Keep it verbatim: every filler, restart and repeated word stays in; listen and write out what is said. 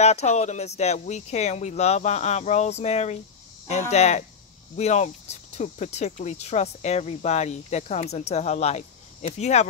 I told them is that we care and we love our Aunt Rosemary, and that we don't t- to particularly trust everybody that comes into her life. If you have